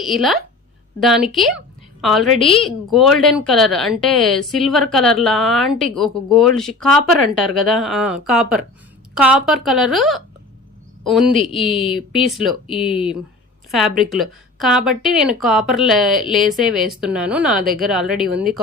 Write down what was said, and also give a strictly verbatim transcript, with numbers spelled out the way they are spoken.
ఇలా దానికి already golden colour, అంటే సిల్వర్ కలర్ లాంటి ఒక గోల్డ్, కాపర్ అంటారు కదా, copper copper colour ఉంది ఈ పీస్లో, ఈ ఫ్యాబ్రిక్లో. కాబట్టి నేను కాపర్ లేసే వేస్తున్నాను. నా దగ్గర ఆల్రెడీ ఉంది.